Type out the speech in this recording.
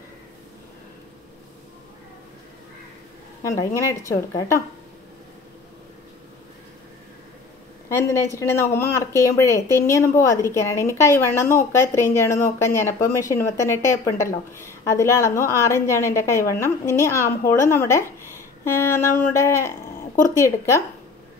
കണ്ടോ, ഇങ്ങനെ അടിച്ചു കൊടുക്കുക കേട്ടോ. എന്തിനാ വെച്ചിട്ടുണ്ടെങ്കിൽ നമുക്ക് മാർക്ക് ചെയ്യുമ്പോഴേ തെന്നിയൊന്നും പോവാതിരിക്കാനാണ്. ഇനി കൈവണ്ണം നോക്കുക, എത്ര ഇഞ്ചാണ് നോക്കുക. ഞാനപ്പോൾ മെഷീനുമ്പോൾ തന്നെ ടേപ്പ് ഉണ്ടല്ലോ അതിലളന്നു, 6 ഇഞ്ചാണ് എന്റെ കൈവണ്ണം. ഇനി ആം ഹോള് നമ്മുടെ കുർത്തി എടുക്കുക.